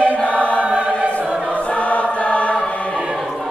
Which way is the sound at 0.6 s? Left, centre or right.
Right.